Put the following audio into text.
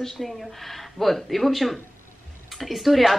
Сожалению. Вот, и, в общем, история о